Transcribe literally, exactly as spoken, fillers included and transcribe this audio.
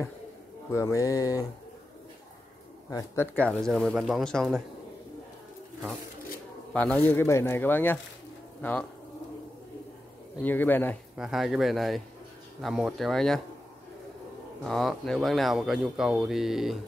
Vừa mới đây, tất cả là giờ mới bắn bóng xong đây. Đó. Và nó như cái bể này các bác nhé. Đó. Như cái bể này và hai cái bể này là một các bác nhé. Đó, nếu bác nào mà có nhu cầu thì.